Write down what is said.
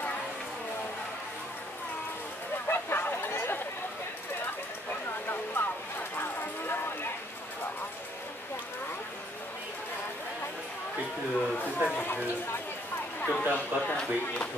Kính thưa quý khách hành hương, trung tâm có trang bị những.